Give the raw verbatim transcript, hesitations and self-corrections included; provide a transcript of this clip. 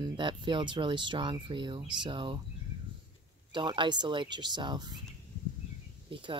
That field's really strong for you, so don't isolate yourself, because